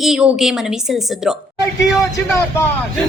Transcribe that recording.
ಸಿಇಒಗೆ ಮನವಿ ಸಲ್ಲಿಸಿದ್ರು. ಜಿಂದಾಬಾದ್.